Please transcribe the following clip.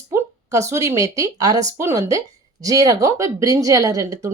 Spoon kasuri methi, அரை spoon வந்து ஜீரகம், பிரிஞ்சி இலை 2 துண்டு.